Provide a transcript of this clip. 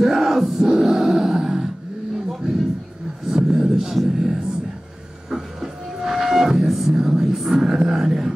Следующая песня. Песня о моих страданиях.